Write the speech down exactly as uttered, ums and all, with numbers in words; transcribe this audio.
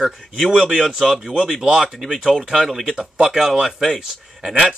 You will be unsubbed, you will be blocked, and you'll be told kindly to get the fuck out of my face. And that's